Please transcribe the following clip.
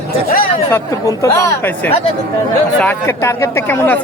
75 পর্যন্ত দাম পাইছেন। আচ্ছা, আজকের টার্গেটটা কেমন আছে?